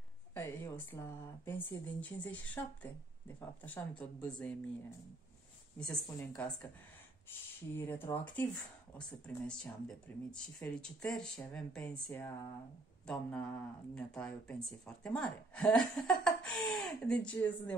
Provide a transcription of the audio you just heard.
Eu sunt la pensie din 57, de fapt, așa mi tot bâzâie mie, mi se spune în cască. Și retroactiv o să primesc ce am de primit. Și felicitări și avem pensia, doamna, dumneata ai o pensie foarte mare. Deci să ne